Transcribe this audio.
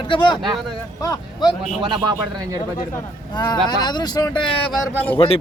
నువ్వన్నా బాగుపడతారు, నేను చెప్పి. అదృష్టం ఉంటే 10 రూపాయలు. ఒకటి.